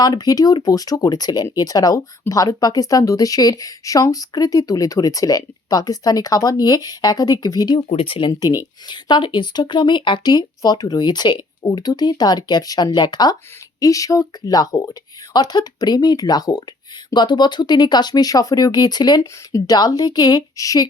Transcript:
তার ভিডিওর পোস্টও করেছিলেন। এছাড়াও ভারত পাকিস্তান দুদেশের সংস্কৃতি তুলে ধরেছিলেন। পাকিস্তানি খাবার নিয়ে একাধিক ভিডিও করেছিলেন তিনি। তার ইনস্টাগ্রামে একটি ফটো রয়েছে। উর্দুতে তার ক্যাপশন লেখা, ইশক লাহোর, অর্থাৎ প্রেমের লাহোর। গত বছর তিনি কাশ্মীর সফরেও গিয়েছিলেন। ডাল লেকে।